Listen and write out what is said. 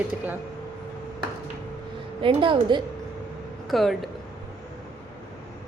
சேர்த்துக்கலாம். ரெண்டாவது கர்டு.